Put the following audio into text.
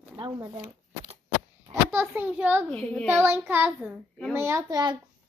Dá uma, dá. Eu tô sem jogo. Eu tô Quem é? Lá em casa. Eu? Amanhã eu trago.